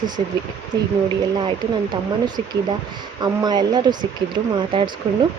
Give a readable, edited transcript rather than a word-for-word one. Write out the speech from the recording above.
ಈಗ ನೋಡಿ ಎಲ್ಲ ಆಯಿತು. ನನ್ನ ತಮ್ಮನೂ ಸಿಕ್ಕಿದ್ದ, ಅಮ್ಮ ಎಲ್ಲರೂ ಸಿಕ್ಕಿದ್ರು, ಮಾತಾಡಿಸ್ಕೊಂಡು.